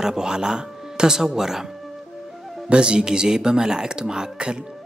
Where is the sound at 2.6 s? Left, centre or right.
Right.